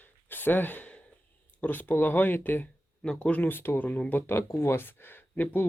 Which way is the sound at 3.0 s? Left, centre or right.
Centre.